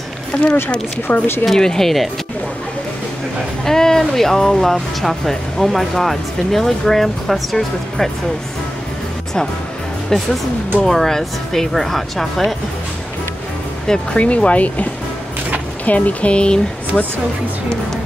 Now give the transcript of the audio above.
I've never tried this before. We should get it. You would hate it. And we all love chocolate. Oh my God, it's vanilla graham clusters with pretzels. So this is Laura's favorite hot chocolate. They have creamy white, candy cane. What's Sophie's favorite?